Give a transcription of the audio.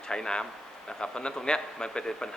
ใช้น้ำนะครับ เพราะฉะนั้นตรงเนี้ยมันเป็นปัญหา